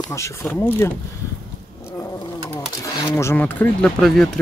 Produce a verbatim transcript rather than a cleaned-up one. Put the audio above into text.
Наши формуги. Вот их мы можем открыть для проветривания.